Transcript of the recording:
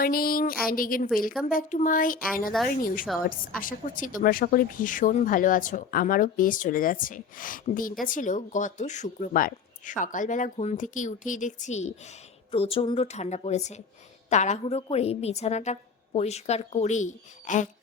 Morning and again welcome back to my another new shorts. আশা করছি তোমরা সকলে ভীষণ ভালো আছো, আমারও বেশ চলে যাচ্ছে। দিনটা ছিল গত শুক্রবার। সকালবেলা ঘুম থেকে উঠেই দেখছি প্রচণ্ড ঠান্ডা পড়েছে। তাড়াহুড়ো করে বিছানাটা পরিষ্কার করেই এক